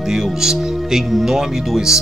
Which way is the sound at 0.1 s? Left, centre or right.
Centre.